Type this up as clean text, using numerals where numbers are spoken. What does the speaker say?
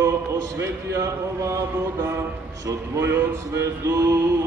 Освети ја оваа вода со Твојот Свет Дух.